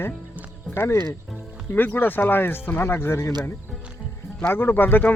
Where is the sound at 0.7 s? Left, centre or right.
Left.